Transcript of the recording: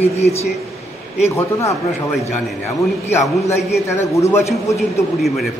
দিয়েছে। এই ঘটনা আপনারা সবাই জানেন। এমনকি আগুন লাগিয়ে তারা গরু বাছুর পর্যন্ত পুড়িয়ে মেরে।